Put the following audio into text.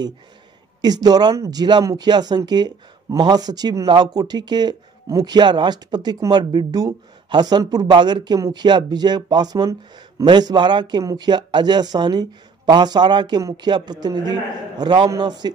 इस दौरान जिला मुखिया संघ के महासचिव नावकोठी के मुखिया राष्ट्रपति कुमार बिड्डू, हसनपुर बागर के मुखिया विजय पासवान, महेशवारा के मुखिया अजय साहनी, पहासारा के मुखिया प्रतिनिधि रामनाथ सिंह।